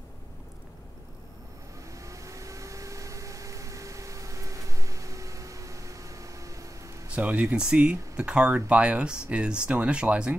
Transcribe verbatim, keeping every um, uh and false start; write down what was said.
So as you can see, the card BIOS is still initializing.